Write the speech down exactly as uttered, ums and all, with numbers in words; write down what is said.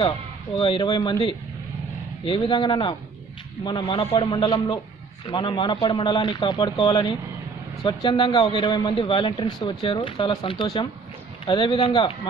ఒక ఇరవై మంది ఏ విధంగానైనా మన మానవపాడు మండలంలో మన మానవపాడు మండలాన్ని కాపాడుకోవాలని స్వచ్ఛందంగా ఒక ఇరవై మంది వాలంటీర్స్ వచ్చారు. చాలా సంతోషం. అదేవిధంగా.